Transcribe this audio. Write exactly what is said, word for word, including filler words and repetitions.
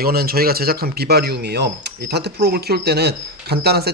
이거는 저희가 제작한 vivarium이에요. 이 dart frog를 키울 때는 간단한.